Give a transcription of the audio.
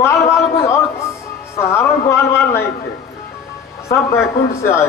ग्वाल बाल कोई और साधारण ग्वाल बाल नहीं थे, सब वैकुंठ से आए।